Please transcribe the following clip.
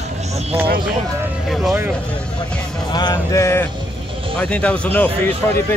And Paul. And I think that was enough. He was probably a bit.